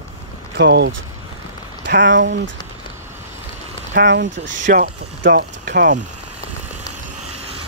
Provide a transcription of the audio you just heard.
Called poundshop.com.